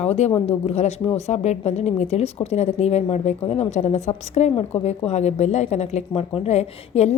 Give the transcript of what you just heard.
ಯಾವುದೇ ಒಂದು ಗೃಹಲಕ್ಷ್ಮಿ ಹೊಸ ಅಪ್ಡೇಟ್ ಬಂದರೆ ನಿಮಗೆ ತಿಳಿಸ್ಕೊಡ್ತೀನಿ. ಅದಕ್ಕೆ ನೀವೇನು ಮಾಡಬೇಕು ಅಂದರೆ ನಮ್ಮ ಚಾನಲ್ನ ಸಬ್ಸ್ಕ್ರೈಬ್ ಮಾಡ್ಕೋಬೇಕು, ಹಾಗೆ ಬೆಲ್ ಐಕನ್ನ ಕ್ಲಿಕ್ ಮಾಡಿಕೊಂಡ್ರೆ ಎಲ್ಲ.